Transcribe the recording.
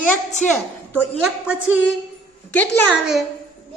એક છે તો એક પછી કેટલા આવે?